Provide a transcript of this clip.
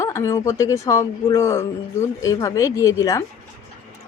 আমি উপর থেকে সবগুলো দুধ এইভাবেই দিয়ে দিলাম।